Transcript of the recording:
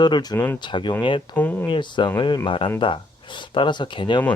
주는 작용의 통일성을 말한다. 따라서 개념은